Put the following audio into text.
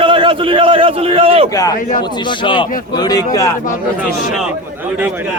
2500, 2500, 2500।